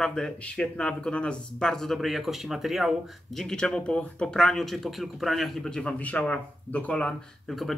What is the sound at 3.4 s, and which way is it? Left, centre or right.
Speech, centre.